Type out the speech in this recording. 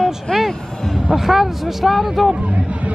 Hé, wat gaat het, waar slaat het op?